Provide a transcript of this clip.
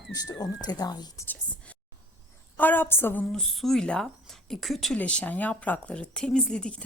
Yapmıştır. Onu tedavi edeceğiz. Arap sabunlu suyla kötüleşen yaprakları temizledikten